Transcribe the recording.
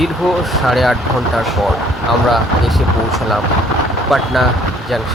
দীর্ঘ 8.5 ঘন্টার পর আমরা এসে পৌঁছলাম পাটনা জাংশন।